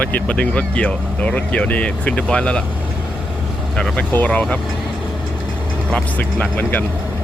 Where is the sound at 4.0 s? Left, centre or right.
Left.